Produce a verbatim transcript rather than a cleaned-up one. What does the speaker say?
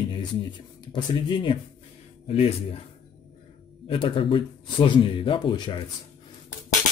Извините, посередине лезвия. Это как бы сложнее, да, получается.